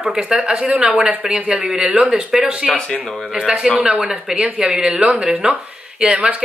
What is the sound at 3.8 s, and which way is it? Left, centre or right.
Speech, centre.